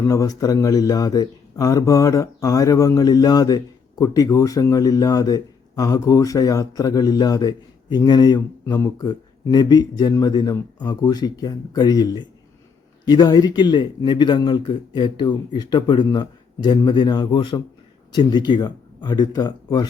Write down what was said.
വർണ്ണവസ്ത്രങ്ങളില്ലാതെ, ആർഭാട ആരവങ്ങളില്ലാതെ, കൊട്ടിഘോഷങ്ങളില്ലാതെ, ആഘോഷയാത്രകളില്ലാതെ ഇങ്ങനെയും നമുക്ക് നബി ജന്മദിനം ആഘോഷിക്കാൻ കഴിയില്ലേ? ഇതായിരിക്കില്ലേ നബി തങ്ങൾക്ക് ഏറ്റവും ഇഷ്ടപ്പെടുന്ന ജന്മദിനാഘോഷം? ചിന്തിക്കുക. അടുത്ത വർഷം.